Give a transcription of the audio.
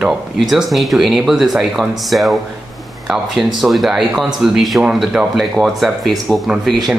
Top. You just need to enable this icon so option, so the icons will be shown on the top like WhatsApp, Facebook, notification